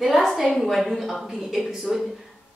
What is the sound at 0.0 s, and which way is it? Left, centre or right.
A woman's voice, centre.